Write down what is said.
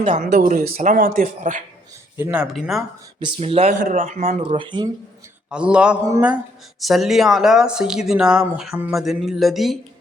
அந்த ஒரு சலவாத்தே ஃபரஹ் என்ன அப்படின்னா, பிஸ்மில்லாஹிர் ரஹ்மான் ரஹீம், அல்லாஹும்ம சல்லி அலா சையிதினா முஹம்மதின் அல்லதி.